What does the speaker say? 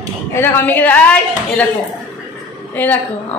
এই দেখো আমি, এই দেখো, এই দেখো।